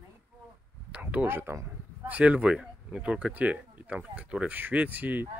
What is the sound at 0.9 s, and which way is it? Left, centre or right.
Speech, right.